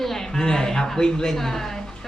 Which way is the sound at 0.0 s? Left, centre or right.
Centre.